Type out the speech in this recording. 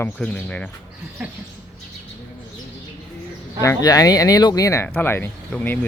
อมครึ่งหนึ่งเลยนะ อย่างอันนี้ลูกนี้เนี่ยเท่าไหร่นี่ลูกนี้มือ